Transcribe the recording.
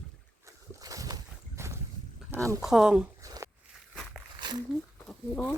ข้ามคลอง ขอบคุณโอ้